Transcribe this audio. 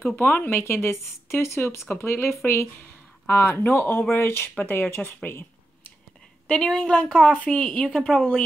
Coupon, making these two soups completely free. No overage, but they are just free. The New England coffee, you can probably